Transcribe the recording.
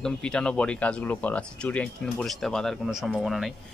একদম পিটানো বডি কাজগুলো করা আছে, চুরি একদিন পরিষ্কার বাঁধার কোনো সম্ভাবনা নেই।